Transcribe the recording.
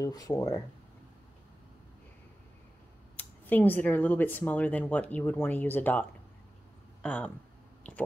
For things that are a little bit smaller than what you would want to use a dot for.